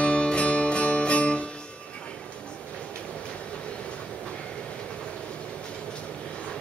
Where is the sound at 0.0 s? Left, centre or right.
Left.